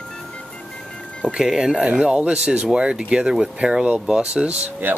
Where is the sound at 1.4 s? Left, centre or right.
Centre.